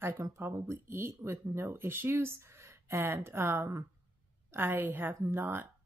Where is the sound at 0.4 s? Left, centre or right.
Right.